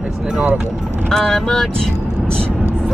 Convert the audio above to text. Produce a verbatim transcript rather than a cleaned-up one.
It's inaudible. I'm a ch ch.